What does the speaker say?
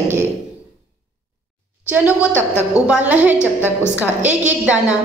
चनों को तब तक उबालना है जब तक उसका एक एक दाना